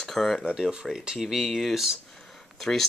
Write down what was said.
Current, ideal for ATV use. 3